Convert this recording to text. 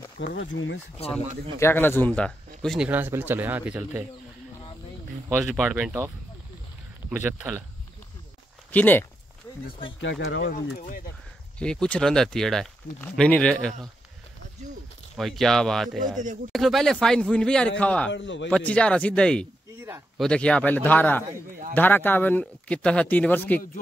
करो जूम है। क्या करना जूम था, कुछ नहीं करना, पहले चलो यहाँ आगे चलते हैं। Forest department of Majathal. किने क्या क्या रहा है ये कुछ रंग आती है नहीं नहीं रे भाई क्या बात है यार। देख लो पहले फाइन फुइन भी यार खावा 25,000 सीधा ही। वो देखिए यहाँ पहले धारा धारा का कितना था 3 वर्ष की।